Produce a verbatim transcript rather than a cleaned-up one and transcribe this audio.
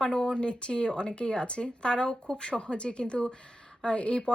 নেত্রী অনেকেই আছে, তারাও খুব সহজে কিন্তু এই।